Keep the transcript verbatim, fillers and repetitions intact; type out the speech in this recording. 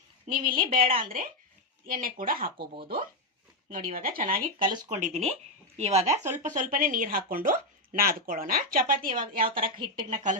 ನೀವಿಲ್ಲಿ ಬೇಡ ಅಂದರೆ ಎಣ್ಣೆ ಕೂಡ ಹಾಕೋಬಹುದು. ನೋಡಿ, ಇವಾಗ ಚೆನ್ನಾಗಿ ಕಲಿಸ್ಕೊಂಡಿದ್ದೀನಿ. ಇವಾಗ ಸ್ವಲ್ಪ ಸ್ವಲ್ಪನೇ ನೀರು ಹಾಕ್ಕೊಂಡು ನಾದ್ಕೊಳ್ಳೋಣ. ಚಪಾತಿ ಇವಾಗ ಯಾವ ಥರ ಹಿಟ್ಟನ್ನ ಕಲಸ್.